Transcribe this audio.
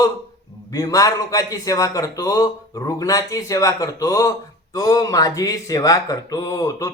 बिमार लोकांची सेवा करतो, रुग्णाची सेवा करतो, तो माझी सेवा करतो. तो.